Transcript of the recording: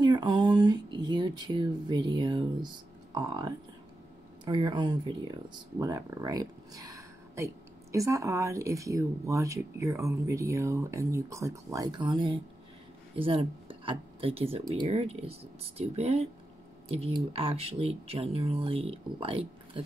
Your own YouTube videos odd? Or your own videos, whatever, right? Like, is that odd if you watch your own video and you click like on it? Is that a bad, like, is it weird? Is it stupid? If you actually genuinely like the